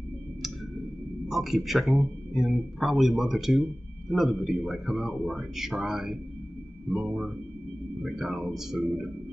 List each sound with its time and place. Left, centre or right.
1.3 s speech: centre